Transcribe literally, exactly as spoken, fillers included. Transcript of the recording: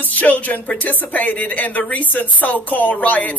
Children participated in the recent so-called riots.